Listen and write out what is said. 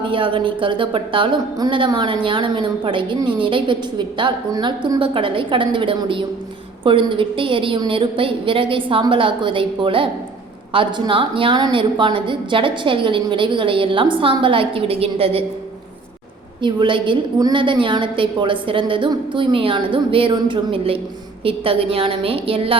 பாவியாக நீ கருதப்பட்டாலும் உன்னதமான ஞானமெனும் படகில் நீ நிலை பெற்றுவிட்டால் உன்னால் துன்பக் கடலை கடந்துவிட முடியும். கொழுந்துவிட்டு எரியும் நெருப்பை விறகை சாம்பலாக்குவதைப் போல அர்ஜுனா, ஞான நெருப்பானது ஜடச் செயல்களின் விளைவுகளை எல்லாம் சாம்பலாக்கி விடுகின்றது. இவ்வுலகில் உன்னத ஞானத்தைப் போல சிறந்ததும் தூய்மையானதும் வேறொன்றும் இல்லை. இத்தகு ஞானமே எல்லா.